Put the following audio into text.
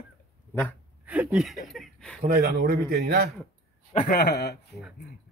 な。この間の俺みてえにな。うん。